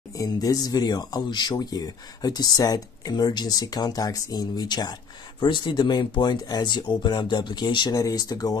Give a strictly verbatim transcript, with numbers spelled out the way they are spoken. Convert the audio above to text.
In this video, I will show you how to set emergency contacts in WeChat. Firstly, the main point as you open up the application, it is to go